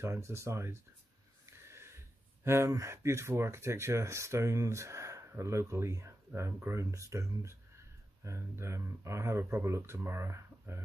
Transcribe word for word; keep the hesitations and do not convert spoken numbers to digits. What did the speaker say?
Times the size. Um, beautiful architecture, stones, uh, locally um, grown stones, and um, I'll have a proper look tomorrow. Uh,